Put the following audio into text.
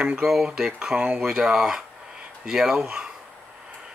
Go, they come with a yellow.